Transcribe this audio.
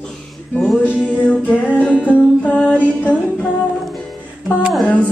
Hoje eu quero cantar e cantar para os